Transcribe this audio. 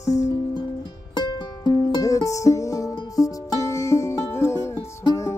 It seems to be this way.